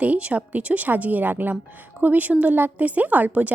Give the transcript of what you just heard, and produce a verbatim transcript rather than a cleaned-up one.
সব কিছু সাজিয়ে রাখলাম। খুবই সুন্দর লাগতেছে অল্প।